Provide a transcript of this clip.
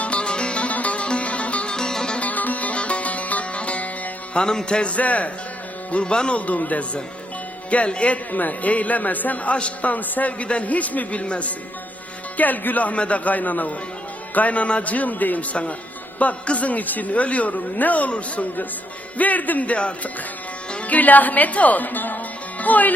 Hanım teyze, kurban olduğum dezzem. Gel etme, eyleme, sen aşktan, sevgiden hiç mi bilmezsin? Gel Gül Ahmet'e kaynana ol. Kaynanacığım diyeyim sana. Bak kızın için ölüyorum, ne olursun kız. Verdim de artık. Gül Ahmet oğlum.